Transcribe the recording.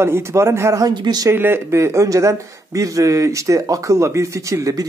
İtibaren herhangi bir şeyle önceden bir işte akılla, bir fikirle, bir